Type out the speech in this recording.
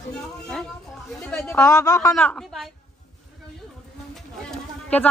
Oh, bang khana.